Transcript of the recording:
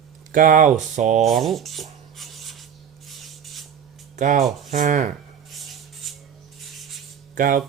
92 95 9